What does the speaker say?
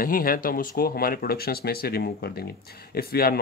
नहीं है तो हम उसको हमारे प्रोडक्शंस में से रिमूव कर देंगे। If we are